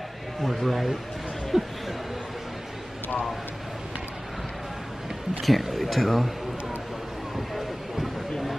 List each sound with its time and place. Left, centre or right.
0.4 s speech: centre
1.5 s speech: centre
5.4 s speech: centre
7.3 s a sound: centre